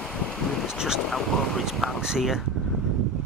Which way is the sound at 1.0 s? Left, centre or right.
Centre.